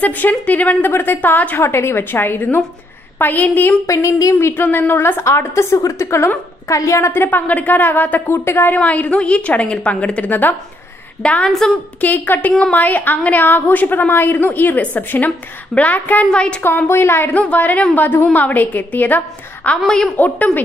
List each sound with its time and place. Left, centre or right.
0.0 s a woman's voice: left
1.6 s a woman's voice: left
3.8 s a woman's voice: left
7.1 s a woman's voice: left
8.3 s a woman's voice: left
8.7 s a woman's voice: left
16.6 s a woman's voice: left
17.3 s a woman's voice: left